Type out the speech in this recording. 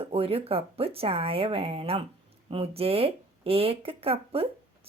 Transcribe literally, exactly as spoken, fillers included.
ഒരു കപ്പ് ചായ വേണം. മുജേ ഏക് കപ്പ്.